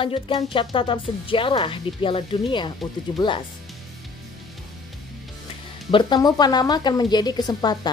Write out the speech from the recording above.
Melanjutkan catatan sejarah di Piala Dunia U17. Bertemu Panama akan menjadi kesempatan.